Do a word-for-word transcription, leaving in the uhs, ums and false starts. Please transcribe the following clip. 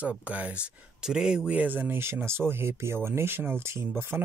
What's up, guys? Today we as a nation are so happy our national team Bafana.